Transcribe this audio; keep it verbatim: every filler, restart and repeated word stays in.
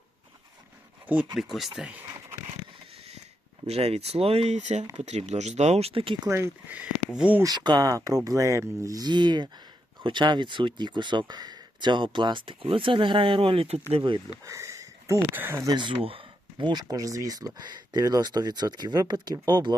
Кутник ось цей вже відслоюється, потрібно ж знову ж таки клеїти. Вушка проблемні є, хоча відсутній кусок цього пластику. Ну, це не грає ролі, тут не видно. Тут внизу вушко ж, звісно, дев'яносто відсотків випадків обло.